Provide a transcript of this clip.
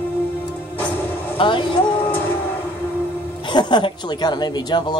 Actually kind of made me jump a little.